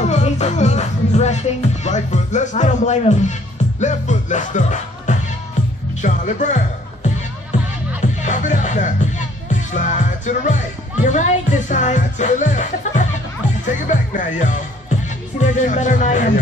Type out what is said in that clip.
He's resting. Right foot, left stump. I don't blame him. Left foot, left stump. Charlie Brown. Pop it out now. Slide to the right. You're right this time. Slide to the left. Take it back now, y'all. See, they're doing better than I am.